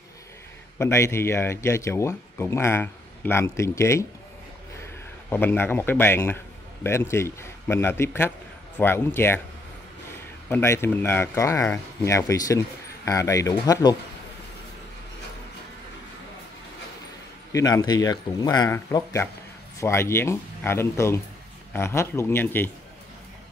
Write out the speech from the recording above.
Bên đây thì gia chủ cũng làm tiền chế. Và mình có một cái bàn nè để anh chị mình tiếp khách và uống trà. Bên đây thì mình có nhà vệ sinh đầy đủ hết luôn. Dưới nền thì cũng lót gạch và dán lên tường hết luôn nha anh chị.